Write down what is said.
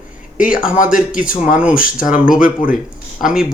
এই আমাদের কিছু মানুষ যারা লোভে পড়ে, আমি।